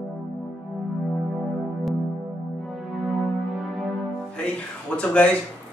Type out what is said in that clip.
Hey, what's up guys?